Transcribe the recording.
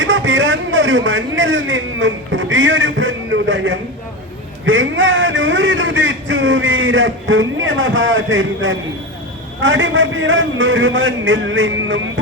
പിറന്നൊരു മണ്ണിൽ നിന്നും പുതിയൊരു പൊന്നുദയം വെങ്ങാനൂരിലുദിച്ചു വീര പുണ്യമഹാചരിതം. അടിമ പിറന്നൊരു മണ്ണിൽ നിന്നും.